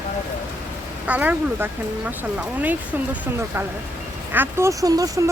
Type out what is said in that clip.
কালারগুলো দেখেন মাশাআল্লাহ, অনেক সুন্দর সুন্দর কালার, এত সুন্দর সুন্দর।